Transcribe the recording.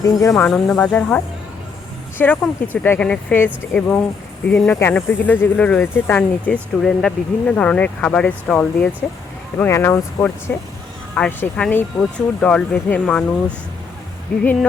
দিন যেরকম আনন্দবাজার হয় সেরকম কিছুটা এখানে ফেস্ট এবং বিভিন্ন ক্যানোপিগুলো যেগুলো রয়েছে তার নিচে স্টুডেন্টরা বিভিন্ন ধরনের খাবারের স্টল দিয়েছে এবং অ্যানাউন্স করছে। আর সেখানেই প্রচুর দল বেঁধে মানুষ বিভিন্ন।